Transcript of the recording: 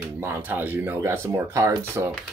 Montage, you know, got some more cards, so.